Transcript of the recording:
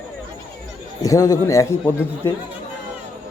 এখানেও দেখুন একই পদ্ধতিতে।